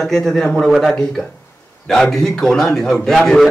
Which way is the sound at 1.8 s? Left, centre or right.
Centre.